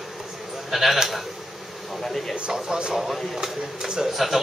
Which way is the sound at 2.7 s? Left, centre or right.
Right.